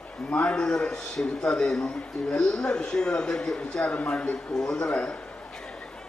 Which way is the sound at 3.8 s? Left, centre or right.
Left.